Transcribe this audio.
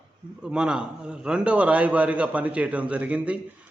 మన రెండవ రాయబారిగా పనిచేయటం జరిగింది.